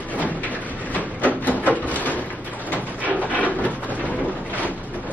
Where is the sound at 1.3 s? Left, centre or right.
Left.